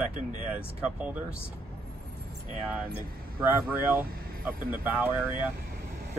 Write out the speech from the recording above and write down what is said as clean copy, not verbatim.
Second as cup holders, and grab rail up in the bow area.